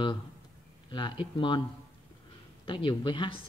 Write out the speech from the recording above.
là X mol tác dụng với HCl.